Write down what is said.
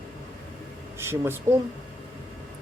З чимось Ом.